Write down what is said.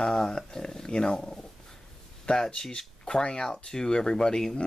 You know, that she's crying out to everybody.